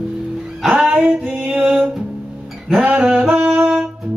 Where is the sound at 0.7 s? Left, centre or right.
Centre.